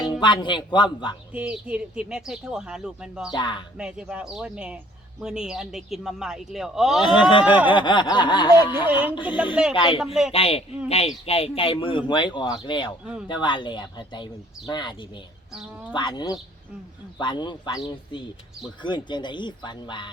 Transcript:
วันแห่งความหวัง ที่แม่เคยโทรหาลูกแมันบ่ จ้า แม่จะว่าโอ้ยแม่มื้อนี้อันได้กินมาม่าอีกแล้วโอ้เป็นน้ำเลขนี่เองกินน้ำเลข ใกล้ เป็นน้ำเลข ใกล้ใกล้ใกล้ใกล้มือหวยออกแล้ว แต่ว่าแหล่พระใจมันมาดิแม่ อ๋อ ฝัน อืมอืม ฝันสิเมื่อคืนจังไดฝันว่า